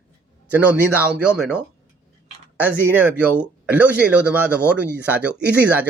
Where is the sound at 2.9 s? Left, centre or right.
Centre.